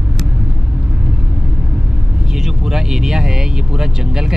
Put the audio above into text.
ये जो पूरा एरिया है ये पूरा जंगल का।